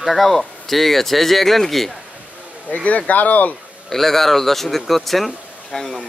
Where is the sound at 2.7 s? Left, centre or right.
Left.